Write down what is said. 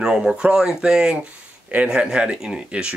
Neuromore crawling thing and hadn't had any issues.